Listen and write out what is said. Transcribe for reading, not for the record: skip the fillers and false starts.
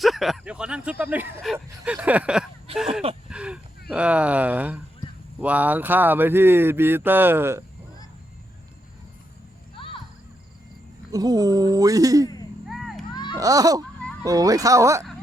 เดี๋ยวขอนั่งชุดแป๊บนึง วางข้ามไปที่ปีเตอร์ โอ้โหย เอ้าโอ้ไม่เข้าฮะ